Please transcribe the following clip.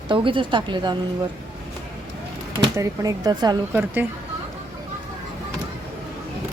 तर उगीच टाकलेत आणून वर हे, तरी पण एकदा चालू करते.